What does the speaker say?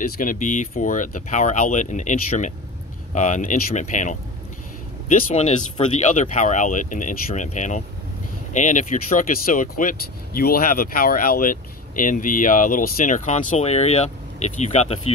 Is going to be for the power outlet in the instrument panel. This one is for the other power outlet in the instrument panel. And if your truck is so equipped, you will have a power outlet in the little center console area if you've got the fuse.